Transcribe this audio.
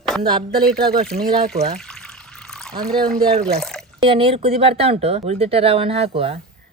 ಒಂದು ಅರ್ಧ ಲೀಟರ್ ಆಗುವಷ್ಟು ನೀರು ಹಾಕುವ, ಅಂದರೆ ಒಂದು 2 ಗ್ಲಾಸ್. ಈಗ ನೀರು ಕುದಿ ಬರ್ತಾ ಉಂಟು. ಹುರಿದಿಟ್ಟ ರವನ್ನು ಹಾಕುವ.